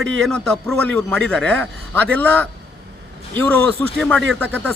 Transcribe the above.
ಏನು ಅಂತ ಅಪ್ರೂವಲ್ ಇವ್ರು ಮಾಡಿದ್ದಾರೆ, ಅದೆಲ್ಲ ಇವರು ಸೃಷ್ಟಿ ಮಾಡಿರ್ತಕ್ಕಂಥ.